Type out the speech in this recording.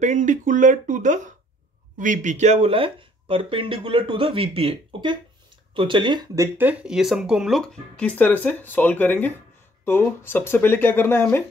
Perpendicular to the VP. क्या बोला है? Perpendicular to the VP है। ओके, तो चलिए देखते हैं ये सम को हम लोग किस तरह से सॉल्व करेंगे। तो सबसे पहले क्या करना है हमें?